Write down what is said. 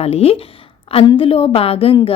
అందులో భాగంగా.